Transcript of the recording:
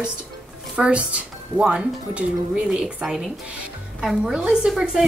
First one, which is really exciting. I'm really super excited.